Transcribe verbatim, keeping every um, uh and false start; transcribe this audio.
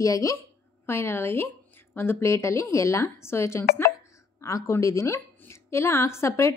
ರೀತಿಯಾಗಿ ಫೈನಲಾಗಿ ಒಂದು ಪ್ಲೇಟಲ್ಲಿ ಎಲ್ಲ ಸೋಯಾ ಚಂಕ್ಸ್ನ ಹಾಕ್ಕೊಂಡಿದ್ದೀನಿ. ಎಲ್ಲ ಹಾಕಿ ಸಪ್ರೇಟ್.